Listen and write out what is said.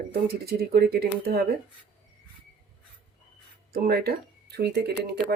একদম ঝিরিঝিরি করে কেটে নিতে হবে। তোমরা এটা ছুরিতে কেটে নিতে পারো।